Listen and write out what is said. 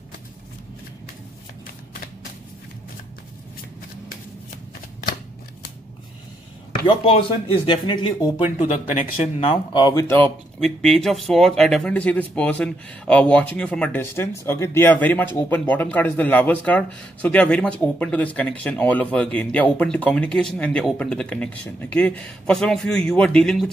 Your person is definitely open to the connection now. With Page of Swords, I definitely see this person watching you from a distance. Okay, they are very much open. Bottom card is the Lovers card. So they are very much open to this connection all over again. They are open to communication and they are open to the connection. Okay, for some of you, you are dealing with